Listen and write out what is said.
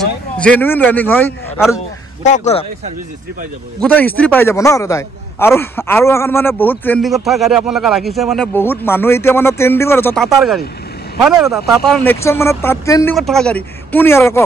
Genuine running হয়। আৰু কওক দাদা। ছাৰ্ভিচ হিষ্ট্ৰী পাই যাব। গোটেই হিষ্ট্ৰী পাই যাব ন দাদাই? আৰু এখন মানে বহুত ট্ৰেণ্ডিঙত থকা গাড়ী আপোনালোকে ৰাখিছে, মানে বহুত মানুহ এতিয়া মানে ট্ৰেণ্ডিঙত আছে টাটাৰ গাড়ী, হয় নাই দাদা? টাটাৰ নেক্সন মানে তাত ট্ৰেণ্ডিঙত থকা গাড়ী। কোন ইয়াৰ কওক?